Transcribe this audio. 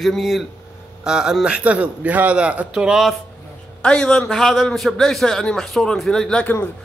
جميل أن نحتفظ بهذا التراث. أيضا هذا المشب ليس يعني محصورا في نجد، لكن.